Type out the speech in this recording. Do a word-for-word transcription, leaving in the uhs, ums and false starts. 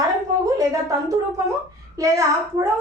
దారం పోగు లేదా తంతు రూపము లేదా పొడవు.